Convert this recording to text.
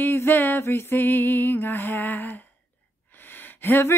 Everything I had. Every